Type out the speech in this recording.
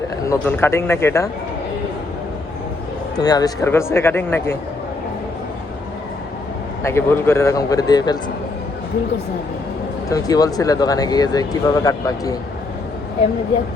নতুন কাটিং নাকি এটা? তুমি আবিষ্কার করছো কাটিং নাকি, নাকি ভুল করে এরকম করে দিয়ে ফেলছো? ভুল করছে। তুমি কি বলছিলে দোকানে গিয়ে যে কিভাবে কাটবা কি? এমনি দিয়ে।